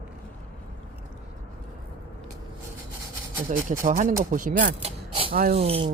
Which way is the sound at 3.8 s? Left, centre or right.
Right.